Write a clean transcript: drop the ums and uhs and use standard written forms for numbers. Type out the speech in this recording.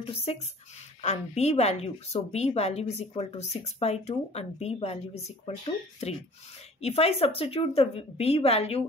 To 6 and b value, so b value is equal to 6 by 2 and b value is equal to 3. If I substitute the b value